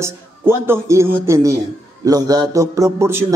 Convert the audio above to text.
¿Cuántos hijos tenían? Los datos proporcionados.